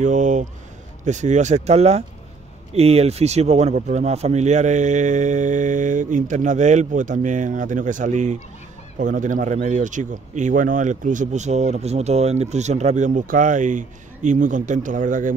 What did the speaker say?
Decidió aceptarla y el fisio, pues bueno, por problemas familiares internas de él, pues también ha tenido que salir porque no tiene más remedio el chico. Y bueno, el club nos pusimos todos en disposición rápido en buscar y muy contento, la verdad que.